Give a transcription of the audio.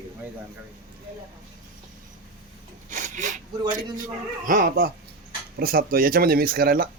हां, आता प्रसाद तो याच्यामध्ये मिक्स करायला.